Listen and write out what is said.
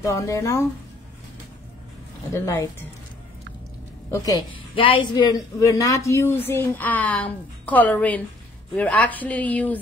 On there now? The light. Okay, guys, we're not using coloring. We're actually using.